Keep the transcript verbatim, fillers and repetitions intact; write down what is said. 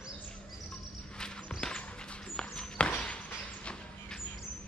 (no speech)